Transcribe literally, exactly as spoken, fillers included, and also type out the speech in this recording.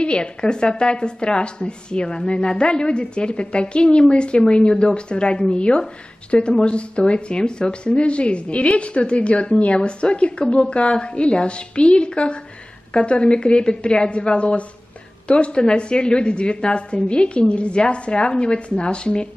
Привет! Красота – это страшная сила, но иногда люди терпят такие немыслимые неудобства ради нее, что это может стоить им собственной жизни. И речь тут идет не о высоких каблуках или о шпильках, которыми крепят пряди волос. То, что носили люди в девятнадцатом веке, нельзя сравнивать с нашими